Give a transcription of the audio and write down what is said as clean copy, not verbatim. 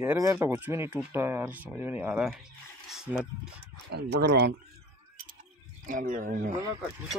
Gear where तो कुछ भी नहीं टूटा यार, समझ में नहीं आ रहा है। मत पकड़ो।